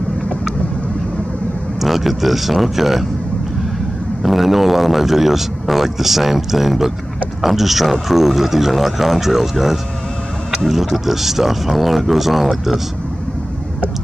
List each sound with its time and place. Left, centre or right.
1.8 s a man's voice: centre
4.2 s a man's voice: centre